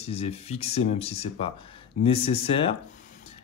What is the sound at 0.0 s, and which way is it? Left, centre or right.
Speech, centre.